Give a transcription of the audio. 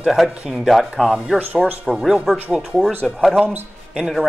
To HUDking.com, your source for real virtual tours of HUD homes in and around.